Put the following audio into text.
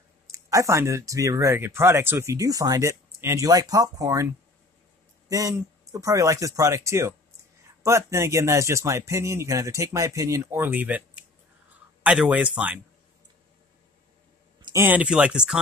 I find it to be a very good product, so if you do find it and you like popcorn, then you'll probably like this product too. But then again, that is just my opinion. You can either take my opinion or leave it. Either way is fine. And if you like this content,